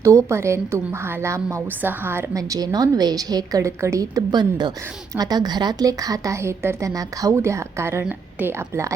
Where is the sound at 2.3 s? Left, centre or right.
Right.